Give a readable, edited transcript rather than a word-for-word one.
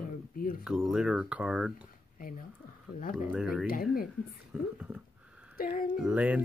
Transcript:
Beautiful glitter card. I know. Love Glittery. It. Like diamonds. Diamonds.